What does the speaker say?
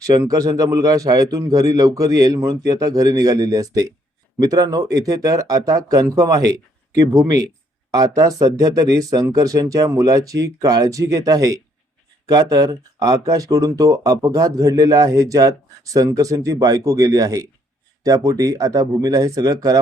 संकर्षणचा मुलगा शाळेतून घरी लवकर येईल म्हणून ती आता घरी निघालेली असते. मित्रांनो, इथे तर आता कन्फर्म आहे की भूमी आता सध्या तरी संकर्षणच्या मुलाची काळजी घेत आहे. का तर आकाशकडून तो अपघात घडलेला आहे ज्यात संकर्षणची बायको गेली आहे. त्यापोटी आता भूमीला हे सगळं करावं.